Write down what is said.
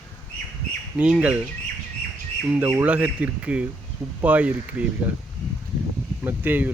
நீங்கள் இந்த உலகத்திற்கு உப்பாயிருக்கிறீர்கள். மத்தேயு.